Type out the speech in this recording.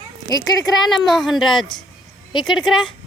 ఇక్కడికి రా నా మోహన్ రాజ్, ఇక్కడికి రా.